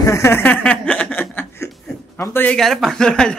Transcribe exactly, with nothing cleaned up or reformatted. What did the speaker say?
हम तो यही कह रहे हैं पाँच सौ।